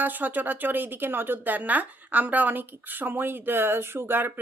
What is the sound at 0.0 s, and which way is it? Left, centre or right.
A woman's voice, right.